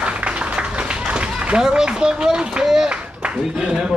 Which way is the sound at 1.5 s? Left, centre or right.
Centre.